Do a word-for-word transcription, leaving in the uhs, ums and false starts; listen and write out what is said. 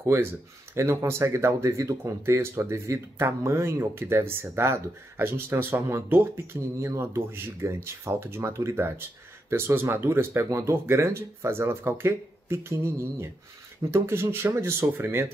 Coisa, ele não consegue dar o devido contexto, o devido tamanho que deve ser dado, a gente transforma uma dor pequenininha numa dor gigante, falta de maturidade. Pessoas maduras pegam uma dor grande, faz ela ficar o quê? Pequenininha. Então o que a gente chama de sofrimento